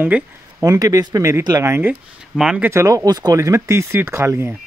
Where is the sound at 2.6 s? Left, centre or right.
Right.